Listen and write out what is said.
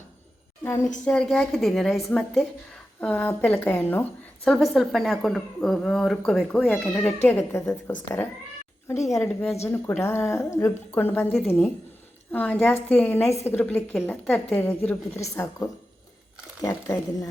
ನಾನು ಮಿಕ್ಸಿ ಜಾರಿಗೆ ಹಾಕಿದ್ದೀನಿ ರೈಸ್ ಮತ್ತು ಪೆಲಕಾಯನ್ನು. ಸ್ವಲ್ಪ ಸ್ವಲ್ಪನೇ ಹಾಕ್ಕೊಂಡು ರುಬ್ಕೋಬೇಕು, ಯಾಕೆಂದರೆ ಗಟ್ಟಿಯಾಗುತ್ತೆ ಅದು, ಅದಕ್ಕೋಸ್ಕರ. ನೋಡಿ, ಎರಡು ಬ್ಯಾಜನ್ನು ಕೂಡ ರುಬ್ಕೊಂಡು ಬಂದಿದ್ದೀನಿ. ಜಾಸ್ತಿ ನೈಸಾಗಿ ರುಬ್ಬಲಿಕ್ಕಿಲ್ಲ, ತರ್ತರಿಯಾಗಿ ರುಬ್ಬಿದರೆ ಸಾಕು. ಹಾಕ್ತಾಯಿದ್ದೀನಿ ನಾನು.